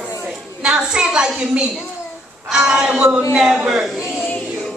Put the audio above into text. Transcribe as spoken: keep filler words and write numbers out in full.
Now say it like you mean it. I will never leave you.